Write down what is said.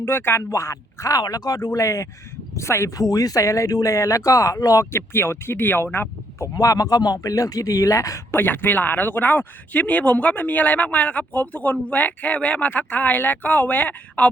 ด้วยการหว่านข้าวแล้วก็ดูแล ใส่ปุ๋ยใส่อะไรดูแล แล้วก็รอเก็บเกี่ยวที่เดียวนะ ผมว่ามันก็มองเป็นเรื่องที่ดีและประหยัดเวลานะทุกคนเอาคลิปนี้ผมก็ไม่มีอะไรมากมายนะครับ ผมทุกคนแวะแค่แวะมาทักทายและก็แวะเอา